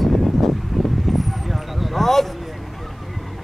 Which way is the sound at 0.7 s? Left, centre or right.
Centre.